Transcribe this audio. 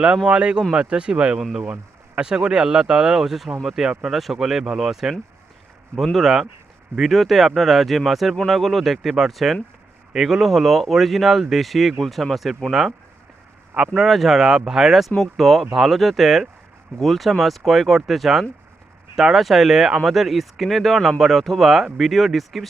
আসসালামু আলাইকুম মাছ চাষি ভাই বন্ধুগণ, আশা করি আল্লাহ তাআলার অশেষ রহমতে আপনারা সকলেই ভালো আছেন। বন্ধুরা, ভিডিওতে আপনারা যে মাছের পোনাগুলো দেখতে পাচ্ছেন এগুলো হলো অরিজিনাল দেশি গুলশা মাছের পোনা। আপনারা যারা ভাইরাস মুক্ত ভালো জাতের গুলশা মাছ ক্রয় করতে চান তারা চাইলে আমাদের স্ক্রিনে দেওয়া নাম্বারে অথবা ভিডিও ডিসক্রিপশন।